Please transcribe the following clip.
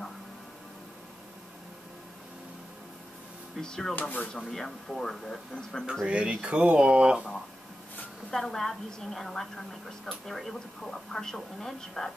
The serial numbers on the M4 that Vince Mendoza Pretty cool. We've got a lab using an electron microscope. They were able to pull a partial image, but